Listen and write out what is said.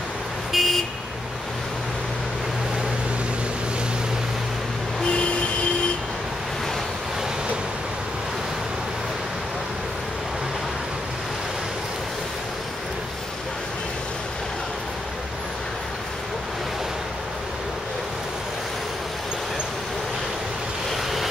(no speech)